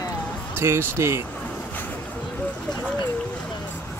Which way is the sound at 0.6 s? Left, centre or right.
Right.